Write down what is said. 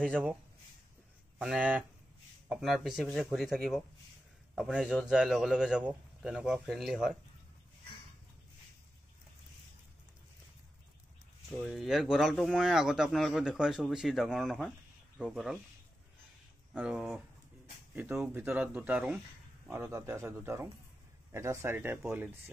আহি যাব, মানে আপোনাৰ পিছে পিছে ঘূৰি থাকিব, আপুনি য'ত যায় লগে লগে যাব, তেনেকুৱা ফ্ৰেণ্ডলি হয়। তো ইয়াৰ গঁৰালটো মই আগতে আপোনালোকক দেখুৱাইছোঁ, বেছি ডাঙৰ নহয়, সৰু গঁৰাল। আৰু এইটো ভিতৰত দুটা ৰুম আৰু তাতে আছে দুটা ৰুম, এটা চাৰিটাই পোৱালি দিছে।